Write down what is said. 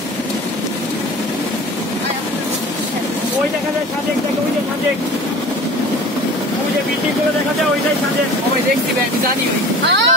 ওই দেখা যায় সাজেক, দেখো ওই যে সাজেক, ওই যে বিল্ডিং গুলো দেখা যায় ওইটাই সাজেক। সবাই দেখছি ভাই, আমি জানি ওই।